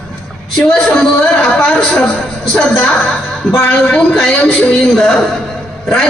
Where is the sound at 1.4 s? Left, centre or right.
Centre.